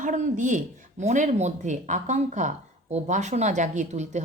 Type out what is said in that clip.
উদাহরণ দিয়ে মনের মধ্যে আকাঙ্ক্ষা ও বাসনা জাগিয়ে তুলতে।